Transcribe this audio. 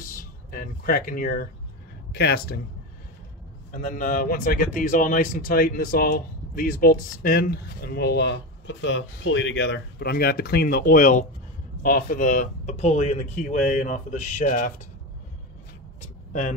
And cracking your casting. And then once I get these all nice and tight and these bolts in, and we'll put the pulley together. But I'm gonna have to clean the oil off of the pulley and the keyway and off of the shaft. And